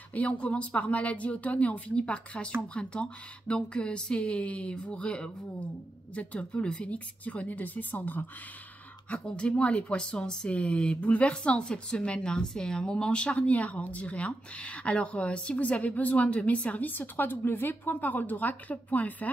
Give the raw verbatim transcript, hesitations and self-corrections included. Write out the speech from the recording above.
Et on commence par maladie automne et on finit par création printemps. Donc, euh, c'est vous, vous êtes un peu le phénix qui renaît de ses cendres. Racontez-moi les poissons, c'est bouleversant cette semaine, hein. C'est un moment charnière, on dirait. Hein. Alors, euh, si vous avez besoin de mes services, w w w point parole d'oracle point f r.